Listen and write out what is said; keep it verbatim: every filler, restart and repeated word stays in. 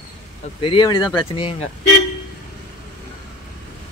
பெரிய வண்டி தான் பிரச்சனையேங்க.